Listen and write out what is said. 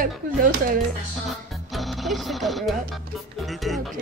No, said it. Please pick up your up. Okay.